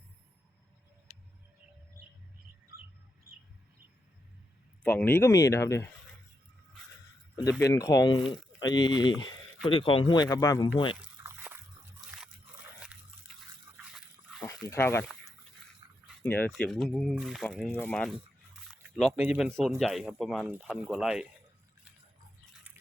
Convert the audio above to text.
ฝั่งนี้ก็มีนะครับเนี่ย มันจะเป็นคลองไอ้ เขาเรียกคลองห้วยครับบ้านผมห้วย เอากินข้าวกัน เนี่ยเสียงบุ้งบุ้งบุ้งฝั่งนี้ประมาณ ล็อกนี้จะเป็นโซนใหญ่ครับประมาณ1,000 กว่าไร่